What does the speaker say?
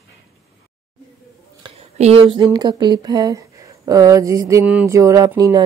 ये उस दिन का क्लिप है जिस दिन जोरा अपनी नानी।